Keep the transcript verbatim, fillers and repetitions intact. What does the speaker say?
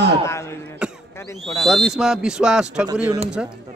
सर्भिसमा विश्वास ठकुरी हुनुहुन्छ।